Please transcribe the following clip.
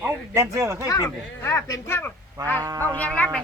เอาแดนเซอร์ก็เคยเป็นดิ เออเป็นทั้งเบ้าเลี้ยงรับ